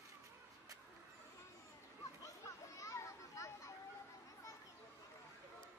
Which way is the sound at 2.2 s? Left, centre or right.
Left.